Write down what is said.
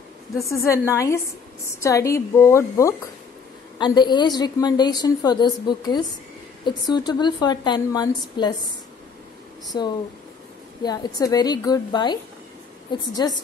This is a nice study board book, and the age recommendation for this book is it's suitable for 10 months plus. So yeah, it's a very good buy. It's just